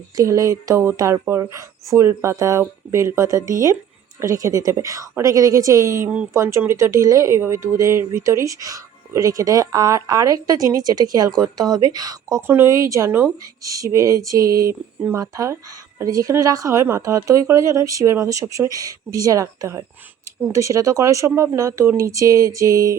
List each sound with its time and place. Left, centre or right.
0.2 s speech: right
12.5 s speech: right
12.7 s speech: right
13.1 s speech: right
13.7 s speech: right
14.7 s speech: right
15.2 s speech: right
16.8 s speech: right